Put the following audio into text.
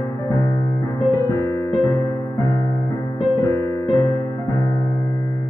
(no speech)